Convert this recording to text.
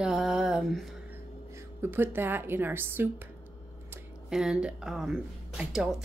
We put that in our soup, and I don't